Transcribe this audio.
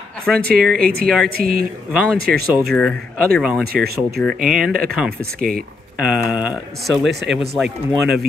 Frontier, ATRT, Volunteer Soldier, other Volunteer Soldier, and a Confiscate. So listen, it was like one of